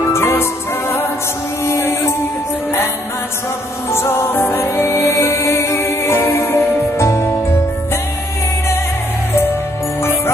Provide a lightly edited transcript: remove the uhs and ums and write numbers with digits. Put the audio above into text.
Just touch me and my troubles all fade. Lady.